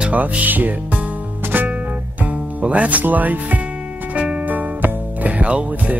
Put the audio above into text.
Tough shit. Well, that's life. To hell with it.